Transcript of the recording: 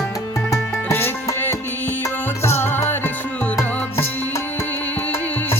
রেখে দিও তার সুরভি।